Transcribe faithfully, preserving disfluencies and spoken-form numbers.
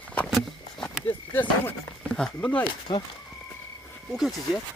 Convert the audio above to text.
हाँ। बंद भाई। हाँ। वो क्या चीज़ है?